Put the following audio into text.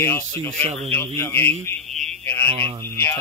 KC7VE on.